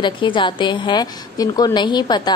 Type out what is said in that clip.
रखे जाते हैं जिनको नहीं पता।